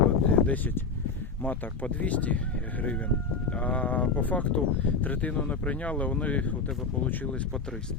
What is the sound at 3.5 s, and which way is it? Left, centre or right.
Speech, left.